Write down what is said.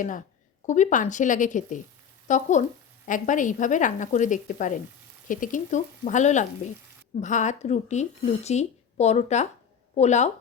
না, খুবই পানসে লাগে খেতে। তখন একবার এইভাবে রান্না করে দেখতে পারেন, খেতে কিন্তু ভালো লাগবে। ভাত, রুটি, লুচি, পরোটা, পোলাও।